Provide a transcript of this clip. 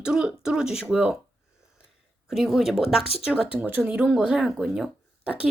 뚫어주시고요. 그리고 이제 뭐 낚싯줄 같은 거, 저는 이런 거 사용했거든요. 딱히.